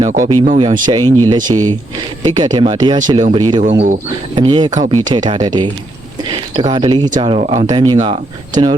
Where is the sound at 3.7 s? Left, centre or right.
Right.